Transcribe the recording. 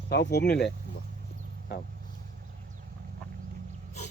เสาผมนี่แหละ ครับ